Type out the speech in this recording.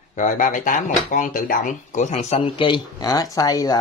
Rồi 378 một con tự động của thằng Sankey. Đó, size là.